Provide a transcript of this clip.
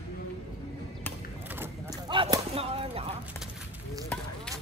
Nhỏ.